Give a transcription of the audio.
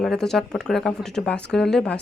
তো চটপট করে কাপড় একটু ভাঁজ করে। ভাঁজ।